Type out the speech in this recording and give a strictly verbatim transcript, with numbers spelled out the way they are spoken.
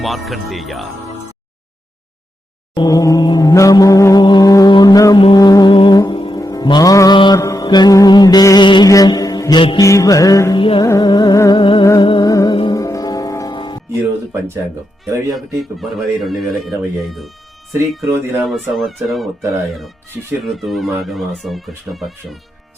మార్కండేయ. నమో నమో మార్కండేయ యతివర్య. ఈరోజు పంచాంగం ఇరవై ఒకటి ఫిబ్రవరి రెండు వేల ఇరవై ఐదు, శ్రీ క్రోధినామ సంవత్సరం, ఉత్తరాయణం, శిశిర ఋతువు, మాఘమాసం, కృష్ణపక్షం.